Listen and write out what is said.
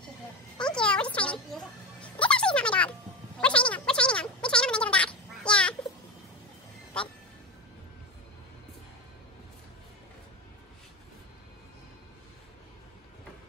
Thank you. We're just training. This actually is not my dog. We're training him. We're training him. We train him and then give him back. Yeah. Good.